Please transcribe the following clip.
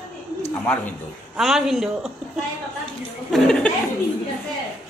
আমাৰ ভিনদেউ। আমাৰ ভিনদেউ।